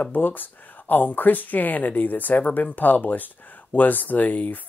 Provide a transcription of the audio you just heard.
Books on Christianity that's ever been published was the